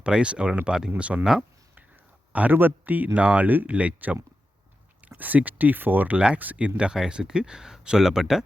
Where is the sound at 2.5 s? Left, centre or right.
Right.